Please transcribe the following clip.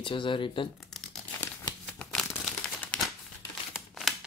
Features are written.